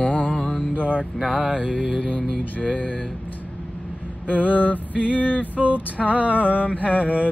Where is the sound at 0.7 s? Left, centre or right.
Right.